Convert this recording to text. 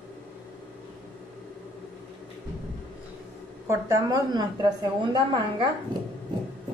Cortamos nuestra segunda manga.